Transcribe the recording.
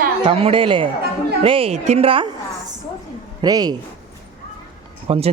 తమ్ముడేలే. రే తినరా రే కొంచెం.